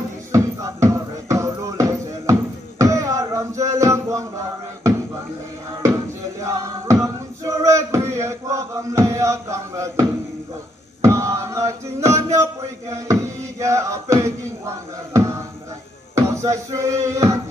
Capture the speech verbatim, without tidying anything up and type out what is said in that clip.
Sui kam la re tau lu le ze la. E a ram ze liang guang la re gui bam lei, a ram ze liang ram su re gui e kua bam lei a kang me dung gau. Na na ting na mia pui ge i ge a pe ting wang ne lang de. Pau sai sui a.